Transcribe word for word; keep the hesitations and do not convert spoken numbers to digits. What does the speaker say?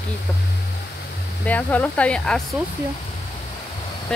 Vean, solo está bien a sucio.